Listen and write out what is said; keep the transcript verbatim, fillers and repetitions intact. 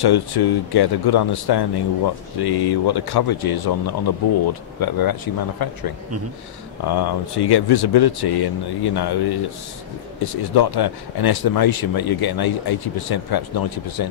To get a good understanding of what the what the coverage is on the, on the board that they're actually manufacturing. Mm-hmm. Uh, so you get visibility, and you know it's it's, it's not a, an estimation, but you're getting eighty percent, perhaps ninety percent.